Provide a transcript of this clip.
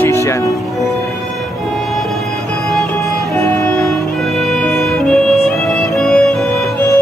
Musician.